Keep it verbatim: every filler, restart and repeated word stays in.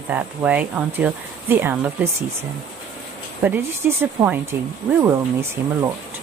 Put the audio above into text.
That way until the end of the season. But it is disappointing. We will miss him a lot.